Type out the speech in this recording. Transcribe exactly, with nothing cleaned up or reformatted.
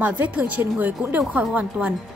Mà vết thương trên người cũng đều khỏi hoàn toàn.